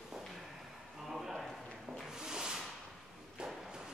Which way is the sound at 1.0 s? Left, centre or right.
Centre.